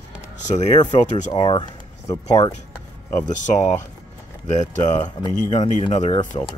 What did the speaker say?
So the air filters are the part of the saw that, I mean, you're going to need another air filter.